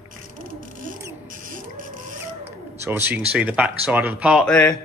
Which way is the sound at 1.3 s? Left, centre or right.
Right.